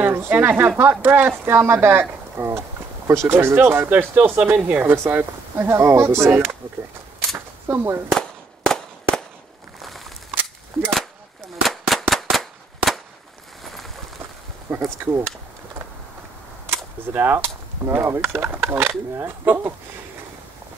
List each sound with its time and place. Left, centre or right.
0.0 s speech: right
7.3 s camera: right
8.1 s a sound: centre
11.6 s gunshot: centre
12.1 s a sound: centre
14.8 s speech: right
17.1 s speech: right